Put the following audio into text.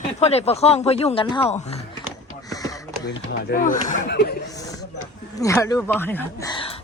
พ่อได้ประคองพอยุ่งกันเฮา เดินพอเดินลูก อย่าดูบอล